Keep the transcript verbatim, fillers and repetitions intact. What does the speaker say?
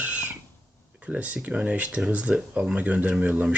Klasik öne işte hızlı alma gönderme yollamış.